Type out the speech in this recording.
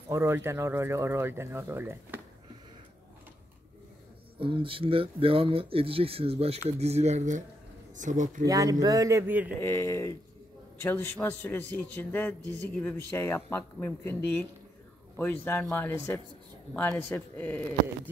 O rolden o role, o rolden o role. Onun dışında devam edeceksiniz başka dizilerde, sabah programları. Yani böyle bir çalışma süresi içinde dizi gibi bir şey yapmak mümkün değil. O yüzden maalesef.